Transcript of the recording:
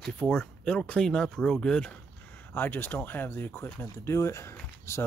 Before, it'll clean up real good. I just don't have the equipment to do it. So.